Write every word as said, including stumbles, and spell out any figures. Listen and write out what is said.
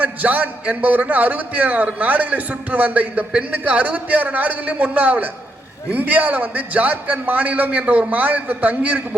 John என்பவருன்னு அறுபத்தி ஆறு நாடுகளை சுற்று வந்த இந்த பெண்ணுக்கு அறுபத்தி ஆறு நாடுகளையும் ஒன்றும் ஆகல. இந்தியாவில் வந்து ஜார்க்கண்ட் மாநிலம் என்ற ஒரு மாநிலத்தை தங்கி இருக்கும்.